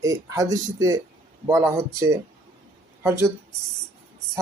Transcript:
এই হাদিসটিতে বলা হচ্ছে, হযরত।